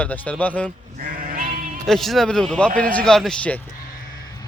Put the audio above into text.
Qardaşlar, baxın. Əkizinə biri budur. Bax, birinci qarnı eşəkdir.